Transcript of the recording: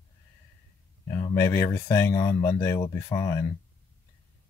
Maybe everything on Monday will be fine.